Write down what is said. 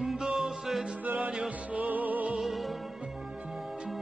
Dos extraños son.